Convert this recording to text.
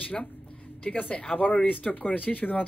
ছিলাম, ঠিক আছে, আবারও রিস্টক করেছি শুধুমাত্র।